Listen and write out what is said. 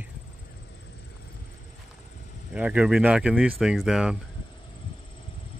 You're not going to be knocking these things down.